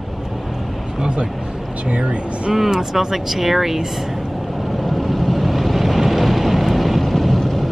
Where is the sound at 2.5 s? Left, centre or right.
Centre.